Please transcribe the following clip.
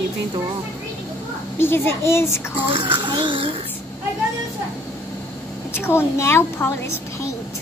You paint the wall. Because it is called paint. It's called nail polish paint.